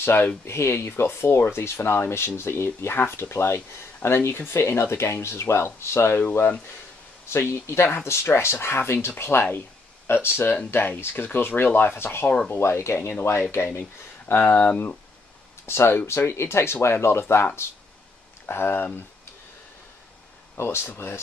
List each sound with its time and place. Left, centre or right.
0.0 s speech: left
0.5 s speech: left
7.2 s speech: left
15.6 s speech: left
18.4 s speech: left
20.5 s speech: left